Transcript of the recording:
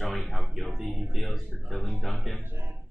Showing how guilty he feels for killing Duncan.